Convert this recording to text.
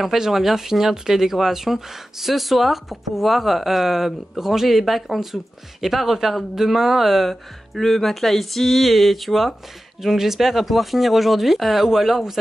En fait, j'aimerais bien finir toutes les décorations ce soir pour pouvoir ranger les bacs en dessous et pas refaire demain le matelas ici et tu vois. Donc j'espère pouvoir finir aujourd'hui. Ou alors vous